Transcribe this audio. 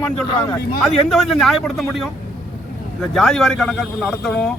சொல்றாங்க. அது எந்த விதத்தில் நியாயப்படுத்த முடியும்? இந்த ஜாதி வாரி கணக்கெடுப்பு நடத்தணும்.